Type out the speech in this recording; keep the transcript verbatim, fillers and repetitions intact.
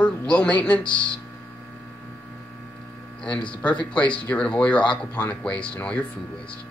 Low maintenance, and it's the perfect place to get rid of all your aquaponic waste and all your food waste.